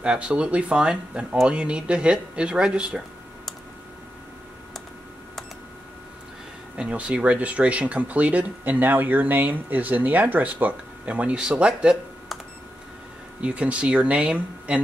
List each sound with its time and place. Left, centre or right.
0.0 s speech: centre
6.8 s speech: centre
13.4 s speech: centre